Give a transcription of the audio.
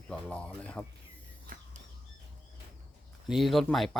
หล่อๆเลยครับ อันนี้รถใหม่